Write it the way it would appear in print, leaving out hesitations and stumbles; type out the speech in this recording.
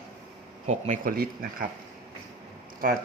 6 ไมโครลิตรนะครับ ก็